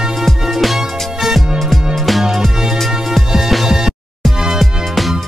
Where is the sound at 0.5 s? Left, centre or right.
Centre.